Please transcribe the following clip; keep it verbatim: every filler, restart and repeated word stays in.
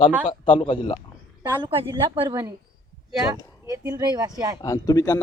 तालुका तालुका जिल्हा. तालुका जिल्हा परभणी या येथील रहिवासी आहे. आणि तुम्ही त्यांना.